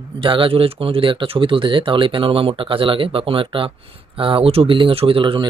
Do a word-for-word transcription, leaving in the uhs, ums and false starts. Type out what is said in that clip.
জায়গা জুড়ে কোনো যদি একটা ছবি তুলতে যাই তাহলে এই প্যানোরামা মোডটা কাজে লাগে, বা কোনো একটা উঁচু বিল্ডিংয়ের ছবি তোলার জন্য।